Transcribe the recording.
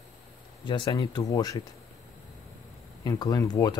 Just I need to wash it in clean water.